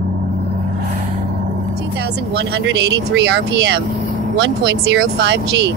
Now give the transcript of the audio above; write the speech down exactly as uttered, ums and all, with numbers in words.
two thousand one hundred eighty-three R P M, one point zero five G.